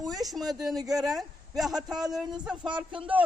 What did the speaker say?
Uyuşmadığını gören ve hatalarınızın farkında.